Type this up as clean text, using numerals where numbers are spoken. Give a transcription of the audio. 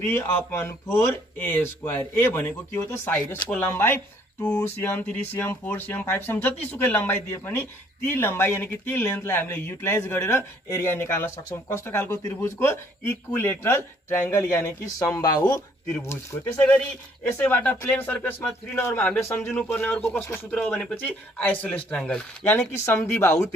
3/4 A square। A भनेको के हो त? साइड। यसको लम्बाइ 2 cm, 3 cm, 4 cm, 5 cm जतिसुकै लम्बाइ दिए पनि ती लम्बाइ यानि कि ती लेन्थलाई हामीले युटिलाइज गरेर एरिया निकाल्न सक्छौँ। कस्तो खालको त्रिभुजको? इक्विलेटरल ट्रायंगल यानि कि समबाहु त्रिभुजको। त्यसै गरी यसैबाट प्लेन सर्फेसमा 3 नम्बरमा हामीले सम्झिनु पर्ने अर्को कसको सूत्र हो भनेपछि आइसोलेस ट्रायंगल यानि कि समद्विबाहु।